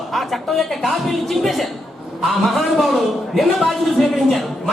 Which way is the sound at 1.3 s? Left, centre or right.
Centre.